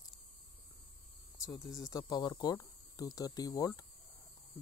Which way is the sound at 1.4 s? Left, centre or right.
Centre.